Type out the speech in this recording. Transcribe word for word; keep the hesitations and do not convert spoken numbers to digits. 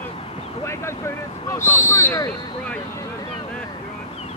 Away goes Booters. Well done, Booters. That's great. Well done there. You're right.